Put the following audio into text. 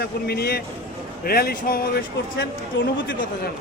কর্মী নিয়ে র্যালি সমাবেশ করছেন, একটু অনুভূতির কথা জানান।